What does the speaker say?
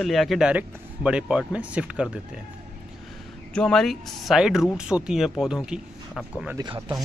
ले आके डायरेक्ट बड़े पॉट में शिफ्ट कर देते हैं। जो हमारी साइड रूट्स होती हैं पौधों की, आपको मैं दिखाता हूँ।